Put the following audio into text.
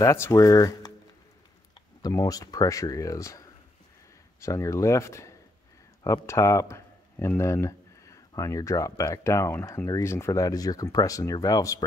That's where the most pressure is. It's on your lift, up top, and then on your drop back down. And the reason for that is you're compressing your valve spring.